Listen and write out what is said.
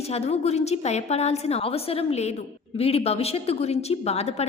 చదువు గురించి భయపడాల్సిన అవసరం లేదు. వీడి భవిష్యత్తు గురించి బాధపడ.